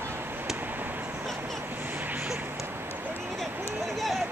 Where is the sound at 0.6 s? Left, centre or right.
Right.